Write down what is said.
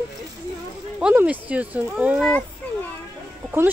Onu mu istiyorsun? Oo. Konuş.